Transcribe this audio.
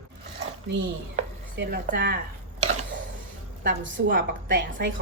นี่เสร็จแล้วจ้า ตำซั่วบักแตงใส่